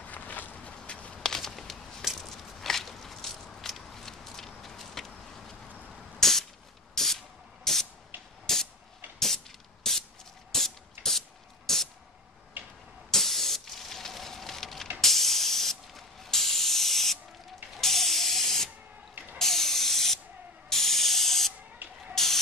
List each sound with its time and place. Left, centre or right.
0.0 s walk: left; by 2.0 s centre
2.1 s a sound: centre
7.0 s spray: centre
8.5 s a sound: centre
9.8 s spray: centre
10.5 s music: centre
12.6 s tick-tock: right
13.1 s spray: centre
21.8 s spray: right
22.1 s rodents: centre